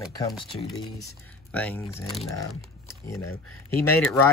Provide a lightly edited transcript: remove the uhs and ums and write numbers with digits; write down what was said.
It comes to these things, and you know, he made it right.